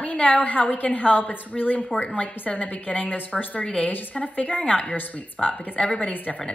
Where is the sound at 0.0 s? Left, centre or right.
Left.